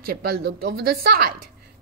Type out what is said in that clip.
Kipper looked over the side.